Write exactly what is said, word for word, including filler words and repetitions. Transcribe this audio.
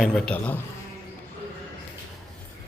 పైన పెట్టాలా?